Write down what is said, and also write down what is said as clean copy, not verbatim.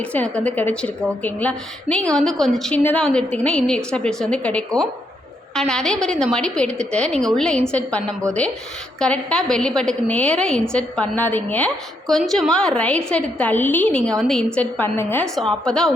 எனக்கு வந்து கிடச்சிருக்கு. ஓகேங்களா? நீங்கள் வந்து கொஞ்சம் சின்னதாக வந்து எடுத்திங்கன்னா இன்னும் எக்ஸ்ட்ரா ப்ளீட்ஸ் வந்து கிடைக்கும். அண்ட் அதே மாதிரி இந்த மடிப்பு எடுத்துகிட்டு நீங்கள் உள்ளே இன்சர்ட் பண்ணும்போது கரெக்டாக பெல்லி பட்டுக்கு நேராக இன்சர்ட் பண்ணாதீங்க. கொஞ்சமாக ரைட் சைடு தள்ளி நீங்கள் வந்து இன்சர்ட் பண்ணுங்கள். ஸோ அப்போ தான்.